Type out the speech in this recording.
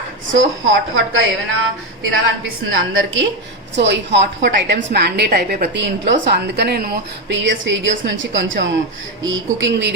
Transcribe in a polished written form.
So hot హాట్గా ఏమైనా తినాలనిపిస్తుంది అందరికీ. సో ఈ hot hot items mandate అయిపోయి ప్రతి ఇంట్లో. సో అందుకనే నేను ప్రీవియస్ వీడియోస్ నుంచి కొంచెం ఈ కుకింగ్.